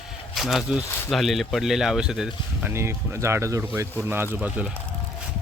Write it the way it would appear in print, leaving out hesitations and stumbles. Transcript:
नासधूस झालेले, पडलेले अवस्थेत आहेत आणि झाडं झुडपं आहेत पूर्ण आजूबाजूला.